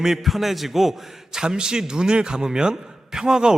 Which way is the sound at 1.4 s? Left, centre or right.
Right.